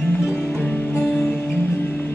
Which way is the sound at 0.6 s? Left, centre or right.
Left.